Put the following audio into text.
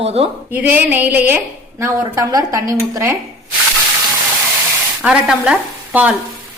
போதும். இதே நெய்யிலேயே நான் ஒரு டம்ளர் தண்ணி ஊற்றுறேன். அரை டம்ளர் பால்.